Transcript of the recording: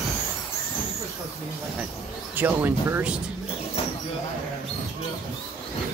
Got Joe in first.